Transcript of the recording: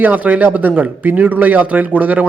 യാത്രയിലെ അബദ്ധങ്ങൾ പിന്നീടുള്ള യാത്രയിൽ ഗുണകരമായി.